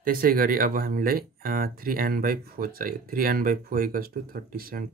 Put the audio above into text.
त्यसै गरी अब हामीलाई 3n by 4 चाहियो। 3n by 4 equals to 37।